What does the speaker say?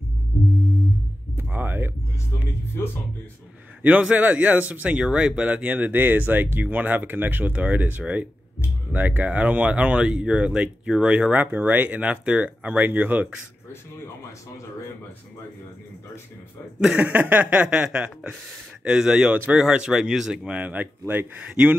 All right. But it still make you feel something. So. You know what I'm saying? Like, yeah, that's what I'm saying. You're right, but at the end of the day, it's like you want to have a connection with the artist, right? Like I don't want you're right here rapping, right? And after I'm writing your hooks. Personally, all my songs are written by somebody that's named Dark Skin Effect. Is yo, it's very hard to write music, man. Like even.